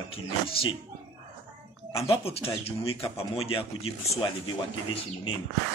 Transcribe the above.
Viwakilishi, ambapo tutajumuika pamoja kujibu swali viwakilishi ni nini.